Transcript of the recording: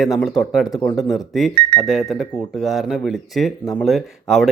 നമ്മൾ തൊട്ടടുത്ത് കൊണ്ട് നിർത്തി അദ്ദേഹത്തിന്റെ കൂട്ടുകാരനെ വിളിച്ച് നമ്മൾ അവിടെ.